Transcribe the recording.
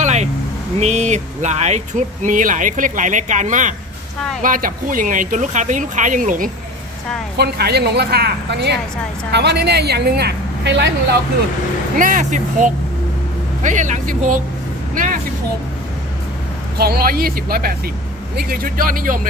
อะไร มีหลายชุดมีหลายเขาเรียกหลายรายการมาก ใช่ ว่าจับคู่ยังไง จนลูกค้าตอนนี้ลูกค้ายังหลง ใช่ คนขายยังหลงราคา ตอนนี้ ใช่ใช่ใช่ ถามว่าแน่ๆอย่างหนึ่งอ่ะไฮไลท์ของเราคือหน้า 16ไม่ใช่หลัง 16 หน้า 16 ของ 120 180 นี่คือชุดยอดนิยมเลย